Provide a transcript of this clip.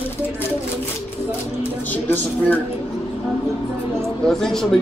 She disappeared. I think she'll be.